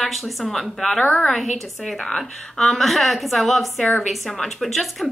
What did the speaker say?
Actually somewhat better. I hate to say that, because I love CeraVe so much, but just